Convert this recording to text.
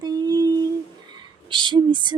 ಕ್ಷಮಿಸು.